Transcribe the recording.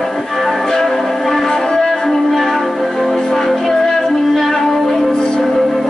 Love me now, fucking love me now, it's